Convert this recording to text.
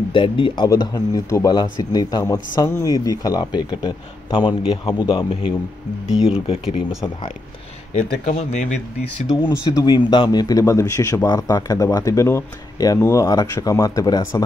දැඩි අවධානයෙන් යුතුව බලා සිටින ඉතාමත් සංවේදී කලාපයකට තමන්ගේ හමුදා මෙහෙයුම් දීර්ඝ කිරීම සඳහායි. ඒත් එක්කම මේ වෙද්දී සිදු වුණු සිදුවීම් දාමය පිළිබඳ විශේෂ වාර්තා කැඳවා තිබෙනවා. ඒ අනුව ආරක්ෂක අමාත්‍යවරයා සඳහන්.